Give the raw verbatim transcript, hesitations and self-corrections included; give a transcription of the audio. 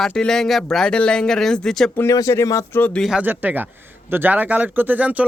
Party lehenga, bridal lehenga range দিচ্ছে পূর্ণিমা শাড়ি মাত্র দুই হাজার টাকা। তো যারা কালেক্ট করতে চান চলে।